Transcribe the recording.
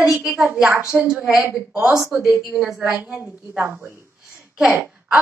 तरीके का रिएक्शन जो है बिग बॉस को देती हुई नजर आई है निकी तांबोली। खैर, अब।